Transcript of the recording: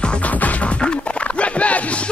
Right back.